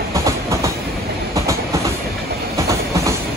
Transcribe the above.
(no speech)